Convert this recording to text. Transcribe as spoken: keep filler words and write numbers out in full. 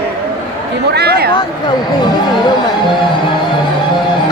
Chỉ một ai hả? Cầu kỳ cái gì đâu mà.